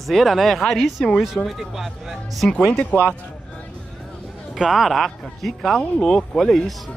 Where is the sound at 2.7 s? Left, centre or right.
Left.